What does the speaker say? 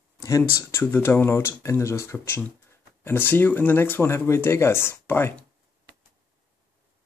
Hint to the download in the description. And I'll see you in the next one. Have a great day, guys. Bye.